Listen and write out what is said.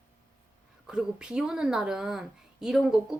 그리고 비 오는 날은 이런 거.